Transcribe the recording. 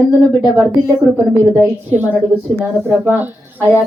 ఎందును బిడ్డ వర్ధిల్లే కృపను మీరు దయచేయమని అడుగుచున్నాను ప్రభా. ఆయా.